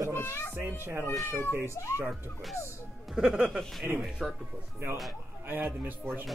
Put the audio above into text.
On the same channel that showcased Sharktopus. Anyway, Sharktopus. No, I had the misfortune.